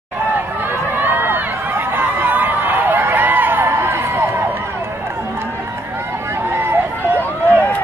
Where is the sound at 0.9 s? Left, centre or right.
Right.